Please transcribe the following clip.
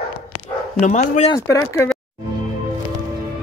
Nomás voy a esperar que...